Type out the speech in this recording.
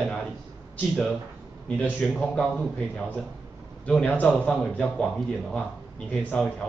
哪里？记得你的悬空高度可以调整。如果你要照的范围比较广一点的话，你可以稍微调。